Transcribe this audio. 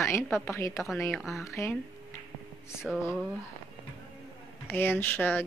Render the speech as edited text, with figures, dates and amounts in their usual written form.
Papakita ko na yung akin. So, ayan siya.